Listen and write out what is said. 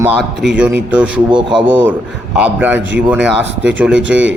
মাতৃজনিত শুভ খবর আপনার জীবনে আসতে চলেছে।